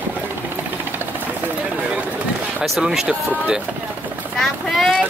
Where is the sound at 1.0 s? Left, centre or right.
Right.